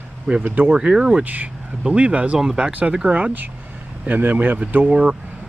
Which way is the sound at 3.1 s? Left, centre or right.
Right.